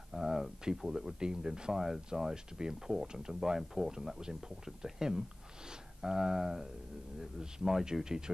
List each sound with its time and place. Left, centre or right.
0.1 s speech: centre